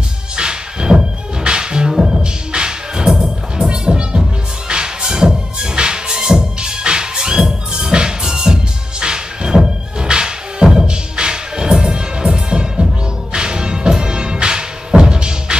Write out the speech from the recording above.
(no speech)